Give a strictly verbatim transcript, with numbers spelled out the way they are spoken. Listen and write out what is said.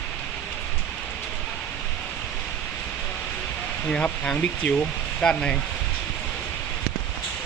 นี่นะครับหางบิ๊กจิ๋วด้านใน